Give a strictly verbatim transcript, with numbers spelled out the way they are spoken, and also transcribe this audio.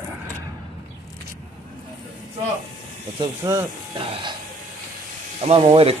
What's up? What's up? What's up? I'm on my way to